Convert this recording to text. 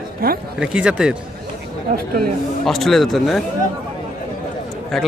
হ্যাঁ, এটা কি জাতের? অস্ট্রেলিয়া। অস্ট্রেলিয়া জাতের না? 1।